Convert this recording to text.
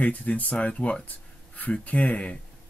Inside what? Fouquet.